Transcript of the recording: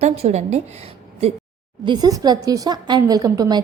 చూడండి. This is Pratyusha and welcome to my